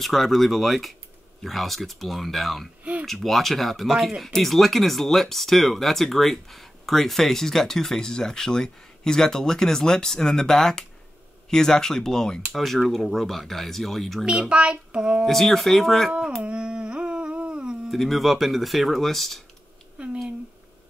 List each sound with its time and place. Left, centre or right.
0.0 s speech: centre
2.8 s a sound: right
3.1 s speech: centre
14.5 s child singing: right
15.2 s speech: centre
16.4 s humming: right
17.8 s speech: centre
20.0 s child singing: right